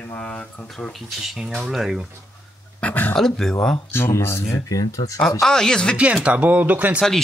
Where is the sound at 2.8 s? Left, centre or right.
Left.